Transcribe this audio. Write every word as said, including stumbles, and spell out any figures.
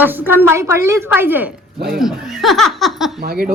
पसकन बाई पडलीच पाहिजे. मागे.